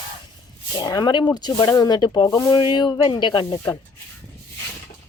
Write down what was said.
Camera മുടിച്ച് ഇവിടെ നിന്നിട്ട് പുക മുഴുവൻ എന്റെ കണ്ണുക്കാണ്.